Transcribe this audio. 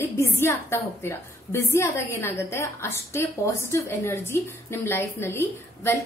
Busy ಆಗ್ತಾ ಹೋಗ್ತೀರಾ. Busy ಆದಾಗ ಏನಾಗುತ್ತೆ, ಅಷ್ಟೇ ಪಾಸಿಟಿವ್ ಎನರ್ಜಿ ನಿಮ್ ಲೈಫ್ ನಲ್ಲಿ.